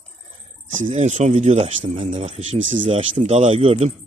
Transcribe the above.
Siz en son videoda açtım ben de bakın. Şimdi sizle açtım. Dalağı gördüm.